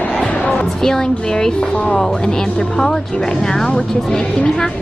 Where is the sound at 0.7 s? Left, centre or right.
Centre.